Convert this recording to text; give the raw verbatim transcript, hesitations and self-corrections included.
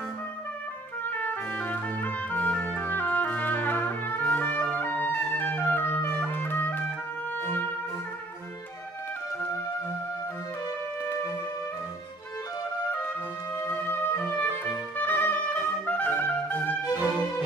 (no speech)